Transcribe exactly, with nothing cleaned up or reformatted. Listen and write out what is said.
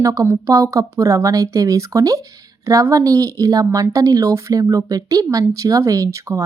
ఒక ముప్పావు కప్పు రవ్వనైతే వేసుకొని రవ్వని ఇలా మంటని లో ఫ్లేమ్లో పెట్టి మంచిగా వేయించుకోవాలి.